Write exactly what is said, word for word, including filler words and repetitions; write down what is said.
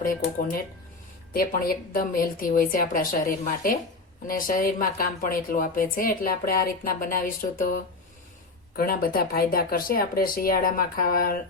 આપણે કોકોનટ તે પણ એકદમ હેલ્થી હોય છે આપણા શરીર માટે અને શરીરમાં કામ પણ એટલું આપે છે. એટલે આપણે આ રીતના બનાવીશું તો ઘણા બધા ફાયદા કરશે. આપણે શિયાળામાં ખાવા.